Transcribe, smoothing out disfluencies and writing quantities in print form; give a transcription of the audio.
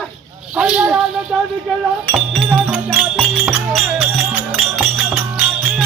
ஐயா, ஜாதிக்கெல்லாம். ஜாதி.